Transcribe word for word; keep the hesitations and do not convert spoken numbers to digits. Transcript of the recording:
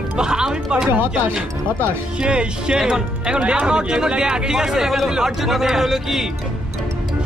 আমি পারবো হতাশ হতাশ। সেই সেই এখন এখন ডেয়ার ওর জন্য ডেয়ার, ঠিক আছে, ওর জন্য ডেয়ার হলো কি?